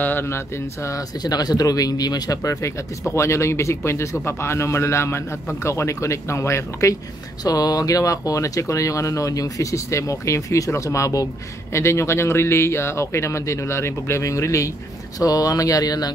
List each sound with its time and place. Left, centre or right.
0.0 s a sound: left
1.2 s speech: left
3.2 s speech: left
7.4 s speech: left